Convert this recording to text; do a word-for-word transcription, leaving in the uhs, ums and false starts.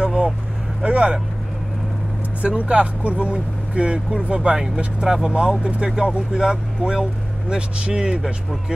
Bom. Agora, sendo um carro que curva muito, que curva bem, mas que trava mal, temos de ter aqui algum cuidado com ele nas descidas, porque